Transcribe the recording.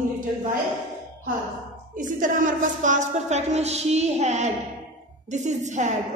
Written by her. इसी तरह हमारे पास पास्ट परफेक्ट में she had, this is had.